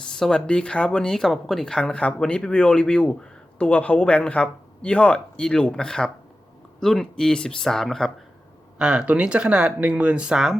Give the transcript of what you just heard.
สวัสดีครับ วันนี้กลับมาพบกันอีกครั้งนะครับ วันนี้เป็นวิดีโอรีวิวตัว power bank นะครับ ยี่ห้อ eLoop นะครับ รุ่น E13 นะครับ ตัวนี้จะขนาด 13,000